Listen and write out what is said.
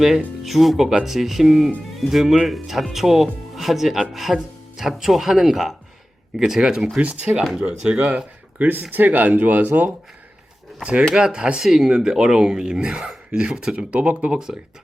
죽을 것 같이 힘듦을 자초하는가. 그러니까 제가 좀 글씨체가 안 좋아요. 제가 글씨체가 안 좋아서 제가 다시 읽는데 어려움이 있네요. 이제부터 좀 또박또박 써야겠다.